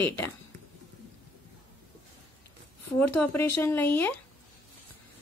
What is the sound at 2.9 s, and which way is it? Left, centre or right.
A woman's voice, centre.